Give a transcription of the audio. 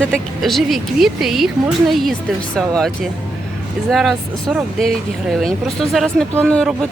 Це такі живі квіти, їх можна їсти в салаті. І зараз 49 гривень. Просто зараз не планую робити.